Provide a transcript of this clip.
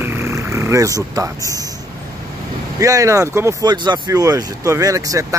Resultados. E aí, Nando, como foi o desafio hoje? Tô vendo que você tá